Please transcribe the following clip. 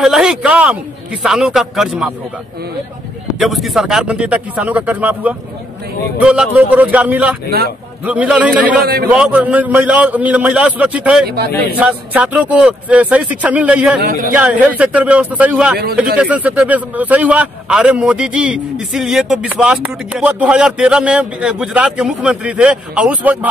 पहला ही काम किसानों का कर्ज माफ होगा। जब उसकी सरकार बनती है तब किसानों का कर्ज माफ हुआ, 2 लाख लोगों को रोजगार मिला, मिला नहीं, नहीं मिला। युवाओं को, महिलाएं सुरक्षित है, छात्रों को सही शिक्षा मिल रही है, क्या हेल्थ सेक्टर व्यवस्था सही हुआ, एजुकेशन सेक्टर सही हुआ? अरे मोदी जी, इसीलिए तो विश्वास टूट गया। वो 2013 में गुजरात के मुख्यमंत्री थे और उस वक्त।